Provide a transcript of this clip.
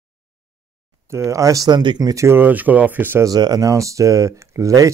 The Icelandic Meteorological Office has announced the late